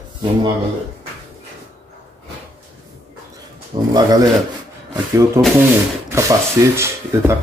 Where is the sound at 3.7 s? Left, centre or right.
Centre.